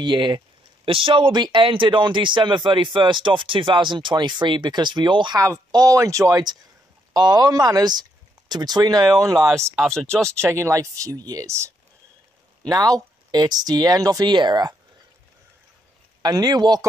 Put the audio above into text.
Year. The show will be ended on December 31st of 2023 because we all have all enjoyed our own manners to between our own lives after just checking like few years. Now, it's the end of the era. A new walk.